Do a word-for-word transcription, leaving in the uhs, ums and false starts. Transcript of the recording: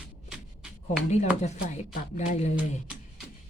ของที่เราจะใส่ปรับได้เลย